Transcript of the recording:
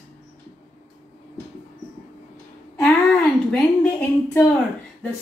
And when they enter the